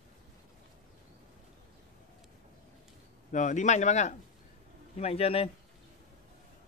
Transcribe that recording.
Rồi đi mạnh đấy bác ạ. Đi mạnh chân lên.